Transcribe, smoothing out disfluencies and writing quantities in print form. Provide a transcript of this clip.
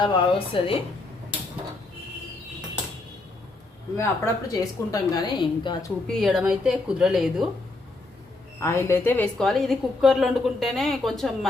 బాగా వస్తుంది. మేము అప్పుడప్పుడు చేసుకుంటాం కానీ ఇంకా చూపియడం అయితే కుదరలేదు. ఆయిల్ అయితే వేసుకోవాలి. ఇది కుక్కర్లో వండుకుంటేనే కొంచెం.